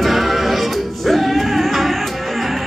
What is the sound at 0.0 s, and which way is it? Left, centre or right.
Music, centre.